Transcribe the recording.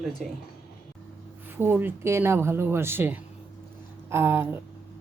যাই। ফুল কে না ভালোবাসে? আর।